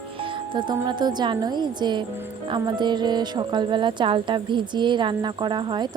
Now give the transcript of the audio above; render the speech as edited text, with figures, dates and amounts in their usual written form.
তো তোমরা তো জানোই যে আমাদের সকালবেলা চালটা ভিজিয়ে রান্না করা হয়।